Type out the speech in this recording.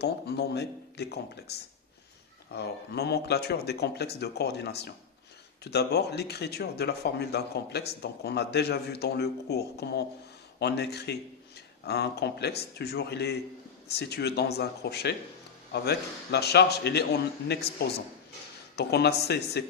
Nommer les complexes. Alors, nomenclature des complexes de coordination. Tout d'abord, l'écriture de la formule d'un complexe. Donc, on a déjà vu dans le cours comment on écrit un complexe. Toujours, il est situé dans un crochet avec la charge, elle est en exposant. Donc, on a C, c'est